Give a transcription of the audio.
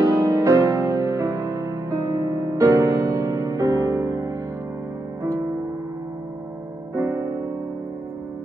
(no speech)